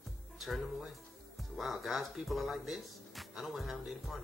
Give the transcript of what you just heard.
Turn them away. So, wow, God's people are like this. I don't want to have any part of